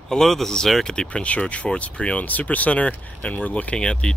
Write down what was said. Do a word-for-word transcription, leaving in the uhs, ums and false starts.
Hello, this is Eric at the Prince George Ford's Pre-Owned Supercenter, and we're looking at the